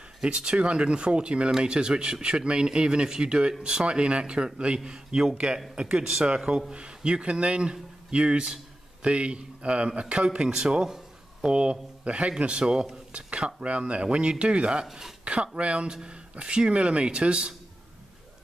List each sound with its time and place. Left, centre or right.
0.2 s speech: right
13.1 s a sound: right
13.6 s speech: right
14.9 s speech: centre
15.2 s speech: right